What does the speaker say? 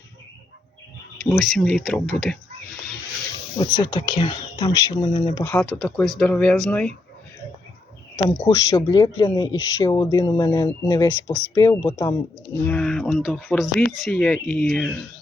8 літрів буде. Оце таке. Там ще в мене небагато такої здоровезної. Там кущ обліплений, і ще один у мене не весь поспів, бо там он до форзиція і.